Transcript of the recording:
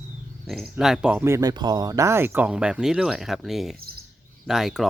นี่ได้ปลอกมีดไม่พอได้กล่องแบบนี้ด้วยครับนี่ ได้กล่อง